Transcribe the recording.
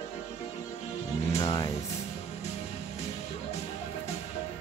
Nice.